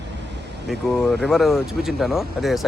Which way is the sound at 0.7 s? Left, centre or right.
Centre.